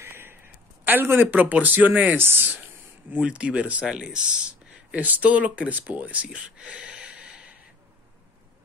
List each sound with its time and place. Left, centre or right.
0.0 s a sound: right
0.8 s speech: right
3.2 s speech: centre
3.8 s speech: centre